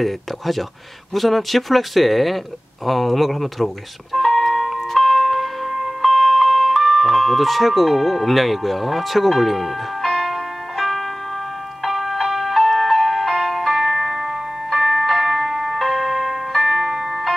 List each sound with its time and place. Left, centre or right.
0.0 s speech: centre
2.9 s music: centre
6.1 s ice cream truck: centre
11.8 s music: centre